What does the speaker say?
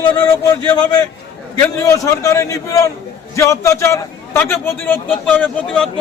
আন্দোলনের ওপর যেভাবে কেন্দ্রীয় সরকারের নিপীড়ন, যে অত্যাচার, তাকে প্রতিরোধ করতে হবে, প্রতিবাদ।